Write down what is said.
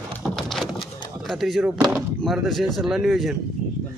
कात्रीचे रोपं, मार्गदर्शन, सल्ला, नियोजन.